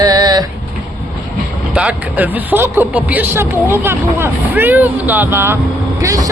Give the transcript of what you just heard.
Tak wysoko, bo pierwsza połowa była wyrównana. Pierwsza